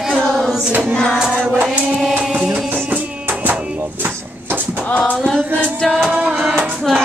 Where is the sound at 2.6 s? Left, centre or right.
Right.